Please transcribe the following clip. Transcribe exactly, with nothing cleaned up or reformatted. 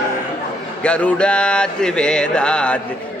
Garudadri Vedadri.